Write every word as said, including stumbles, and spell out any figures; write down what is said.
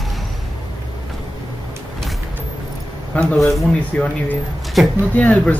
Cuando ves munición y vida. No tienen el